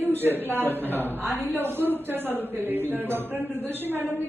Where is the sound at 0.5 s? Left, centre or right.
Right.